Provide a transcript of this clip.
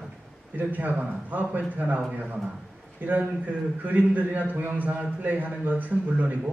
이렇게 하거나 파워포인트가 나오게 하거나 이런 그 그림들이나 동영상을 플레이하는 것은 물론이고.